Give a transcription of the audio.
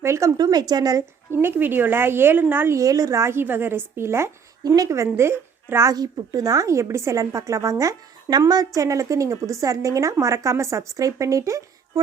Welcome to my channel. இன்றைக்கி வீடியோவில் 7 நாள் 7 ராகி வகை ரெசிபியில் இன்றைக்கி வந்து ராகி புட்டு தான் எப்படி செய்யலான்னு பார்க்கலாம் வாங்க. நம்ம சேனலுக்கு நீங்கள் புதுசாக இருந்தீங்கன்னா மறக்காமல் சப்ஸ்கிரைப் பண்ணிவிட்டு